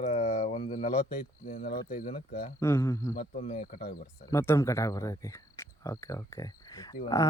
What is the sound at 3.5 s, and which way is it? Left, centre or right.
Speech, left.